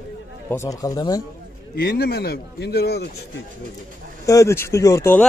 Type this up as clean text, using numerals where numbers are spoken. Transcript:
Bozor qildimi? Endi mana, endi rozi chiqdik bozor. Endi chiqdik, o'rtoqlar.